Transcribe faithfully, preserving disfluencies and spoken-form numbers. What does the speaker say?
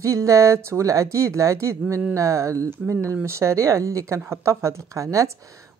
فيلات والعديد العديد من من المشاريع اللي كنحطها في هذه القناة.